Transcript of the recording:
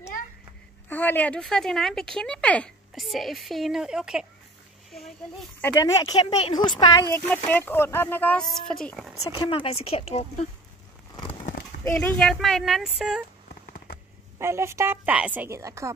Ja. Og Holly, har du fået din egen bikini med? Og ser I fine ud. Okay. Er den her kæmpe en? Husk bare, at I ikke må dykke under den, ikke også? Fordi så kan man risikere at drukne. Vil I lige hjælpe mig i den anden side? Med at løfte op? Der er altså ikke edderkop.